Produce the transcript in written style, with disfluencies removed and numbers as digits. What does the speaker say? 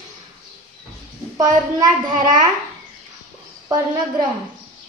पर्णाधारा, पर्णग्रह.